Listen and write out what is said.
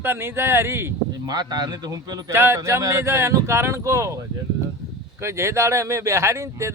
નહીં જાય હરી. એ માં તાને તો હું પેલું ચમ નહીં જાય એનું કારણ કહો કે જે દાડે અમે બેહારી ને તે.